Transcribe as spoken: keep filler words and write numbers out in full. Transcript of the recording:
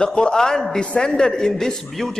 The Quran descended in this beautiful